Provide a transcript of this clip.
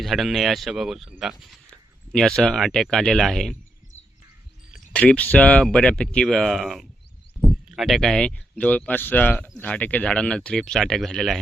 झाडांना या असं बघू शकता, हे असं अटॅक आलेला आहे. थ्रिप्स बऱ्यापैकी अटॅक आहे. जवळपास 10% झाडांना थ्रिप्स अटॅक झालेला आहे.